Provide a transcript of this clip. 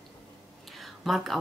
Марк.